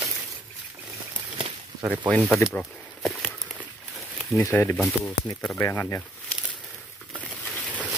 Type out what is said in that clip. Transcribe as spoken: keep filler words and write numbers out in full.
Cari poin tadi bro. Ini saya dibantu sniper bayangan ya.